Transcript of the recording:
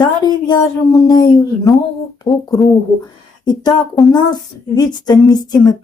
Далі в'яжемо нею знову по кругу. І так у нас відстань між цими